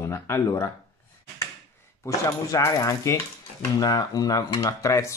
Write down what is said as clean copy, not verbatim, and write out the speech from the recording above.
Allora, possiamo usare anche un attrezzo.